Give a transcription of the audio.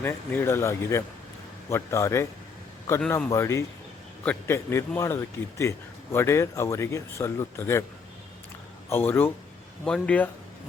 ನೀಡಲಾಗಿದೆ. ಒಟ್ಟಾರೆ ಕನ್ನಂಬಾಡಿ ಕಟ್ಟೆ ನಿರ್ಮಾಣದ ಕೀರ್ತಿ ಒಡೆಯರ್ ಅವರಿಗೆ ಸಲ್ಲುತ್ತದೆ. ಅವರು ಮಂಡ್ಯ.